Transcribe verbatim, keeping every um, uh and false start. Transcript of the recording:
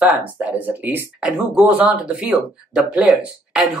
Fans, that is, at least. And who goes onto the field? The players. And